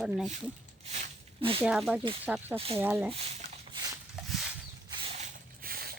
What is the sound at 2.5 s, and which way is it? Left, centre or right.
Speech, right.